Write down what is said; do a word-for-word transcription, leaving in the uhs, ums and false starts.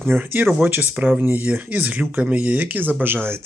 І робочі справні є, і з глюками є, які забажаєте.